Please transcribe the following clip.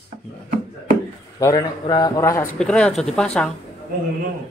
Lah nek ora sak speaker aja dipasang. Oh, ngono.